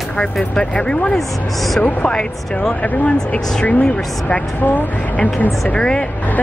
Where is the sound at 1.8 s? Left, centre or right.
Left.